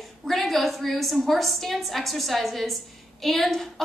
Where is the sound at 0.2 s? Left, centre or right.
Centre.